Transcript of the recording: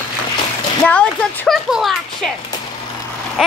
Now it's a triple action.